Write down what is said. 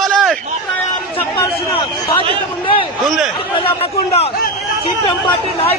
అభిప్రాయాలు చెప్పాల్సిన బాధ్యత ఉంది. ఉంది. కాకుండా సిపిఎం పార్టీ నాయకులు.